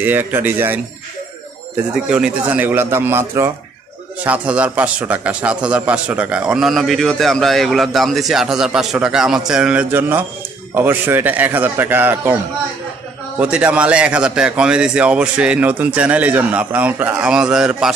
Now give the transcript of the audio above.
এই একটা ডিজাইন, এটা যদি কেউ নিতে চান এগুলোর দাম মাত্র 7500 টাকা, 7500 টাকা। অন্যান্য ভিডিওতে আমরা এগুলোর দাম দিচ্ছি 8500 টাকা। আমার চ্যানেলের জন্য অবশ্যই এটা 1000 টাকা কম, প্রতিটা মালে 1000 টাকা কমে দিছি অবশ্যই এই নতুন চ্যানেল, এই জন্য আপনারা আমাদের পাশে।